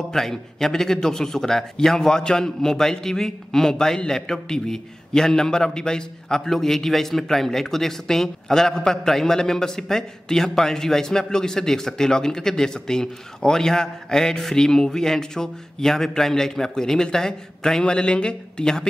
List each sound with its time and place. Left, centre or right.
0.1 s a man's voice: centre; by 18.8 s left